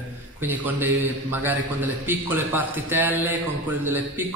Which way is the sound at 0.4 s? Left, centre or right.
Centre.